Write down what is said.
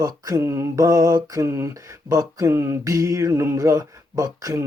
Bakın, bakın, bakın bir numara, bakın.